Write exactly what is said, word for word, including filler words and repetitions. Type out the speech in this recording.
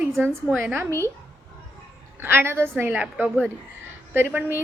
रिझन्समुळे ना मी आणतच नाही लॅपटॉप घरी. तरी पण मी.